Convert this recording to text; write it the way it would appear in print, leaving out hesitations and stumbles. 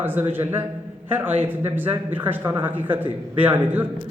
Azze ve Celle her ayetinde bize birkaç tane hakikati beyan ediyor.